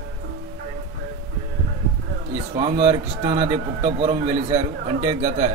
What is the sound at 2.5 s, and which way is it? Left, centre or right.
Speech, centre.